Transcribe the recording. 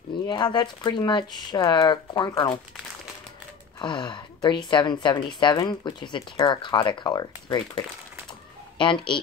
Yeah, that's pretty much corn kernel. 3777, which is a terracotta color. It's very pretty. And 8.